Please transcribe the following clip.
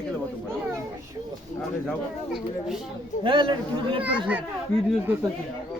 হ্যাঁ, কি ডিলিট করতেছিস?